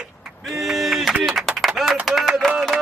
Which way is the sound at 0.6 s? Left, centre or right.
Centre.